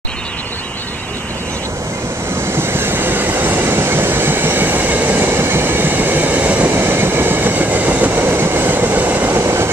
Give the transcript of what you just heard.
(no speech)